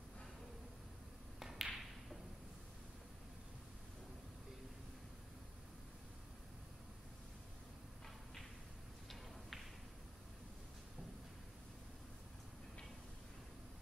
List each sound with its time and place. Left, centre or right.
1.4 s tap: centre